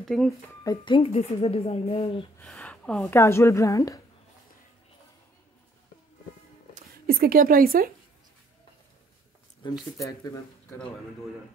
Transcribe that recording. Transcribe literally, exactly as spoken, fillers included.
Think I think this is a designer casual brand. इसका क्या price है? Ma'am इसके टैग पे मैम करा हुआ है मैम दो हज़ार।